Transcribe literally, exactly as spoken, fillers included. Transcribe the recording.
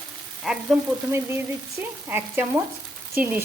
একদম প্রথমে দিয়ে দিচ্ছি এক চামচ চিলি।